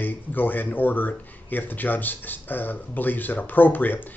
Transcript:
Go ahead and order it if the judge believes it appropriate.